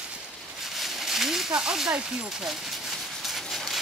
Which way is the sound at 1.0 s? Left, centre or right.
Centre.